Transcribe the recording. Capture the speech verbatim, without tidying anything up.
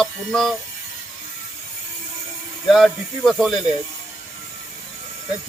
पूर्ण ज्या डीपी बसवलेले आहेत त्यांची.